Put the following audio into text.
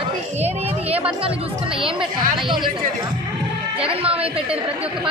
ఏది ఏ పథకాన్ని చూసుకున్నా ఏం పెట్టారన్నా, ఏం చేశారన్నా? జగన్ మామయ్య పెట్టిన ప్రతి ఒక్క.